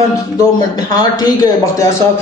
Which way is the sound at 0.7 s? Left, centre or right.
Left.